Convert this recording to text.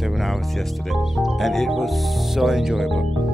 7 hours yesterday, and it was so enjoyable.